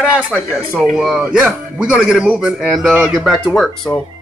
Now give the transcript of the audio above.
Ass like that. So yeah, we're gonna get it moving and get back to work. So.